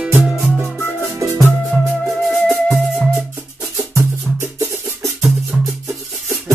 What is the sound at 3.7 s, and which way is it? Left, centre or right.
Music, right.